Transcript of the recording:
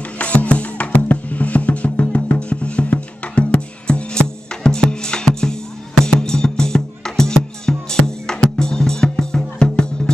(no speech)